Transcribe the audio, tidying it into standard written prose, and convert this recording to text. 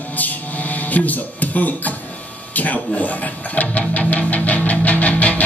He was a punk cowboy.